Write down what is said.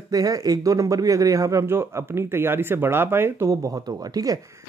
हैं। एक दो नंबर भी अगर यहाँ पे हम जो अपनी तैयारी से बढ़ा पाए तो वो बहुत होगा, ठीक है।